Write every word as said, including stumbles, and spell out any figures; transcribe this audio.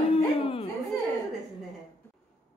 うん。先生ですね。